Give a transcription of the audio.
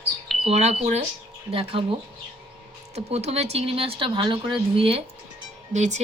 বড়া করে দেখাবো। তো প্রথমে চিংড়ি মাছটা ভালো করে ধুয়ে বেছে।